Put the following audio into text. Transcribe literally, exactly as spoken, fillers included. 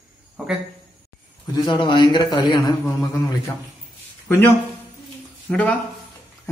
Okay, കുഞ്ഞൂസ് അവിടെ ഭയങ്കര കളിയാണ്. അപ്പൊ നമുക്കൊന്ന് വിളിക്കാം. കുഞ്ഞു, ഇങ്ങോട്ട് വാ.